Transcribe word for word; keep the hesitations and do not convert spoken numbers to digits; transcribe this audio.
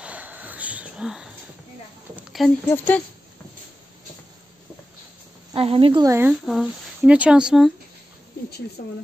Кани ёфтен? Ай ҳами гулая? Ина чанд сомон?